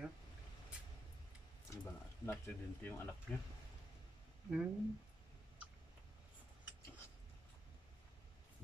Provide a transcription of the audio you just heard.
Diba, na-aksidente yung anak niya.